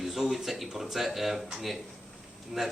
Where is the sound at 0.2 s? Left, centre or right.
Centre.